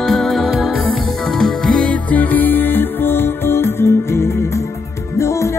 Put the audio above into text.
I te ipu utu e, nō.